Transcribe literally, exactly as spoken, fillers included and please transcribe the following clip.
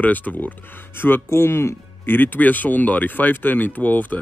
Te word. So kom hierdie twee Sondae, die vyfde en die twaalfde.